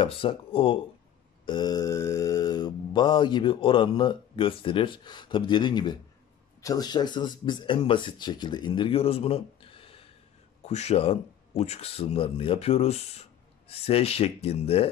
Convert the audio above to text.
Yapsak o bağ gibi oranını gösterir. Tabi dediğim gibi çalışacaksınız. Biz en basit şekilde indirgiyoruz bunu. Kuşağın uç kısımlarını yapıyoruz. S şeklinde.